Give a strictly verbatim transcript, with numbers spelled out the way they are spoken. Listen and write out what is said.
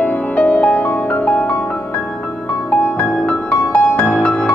(no speech)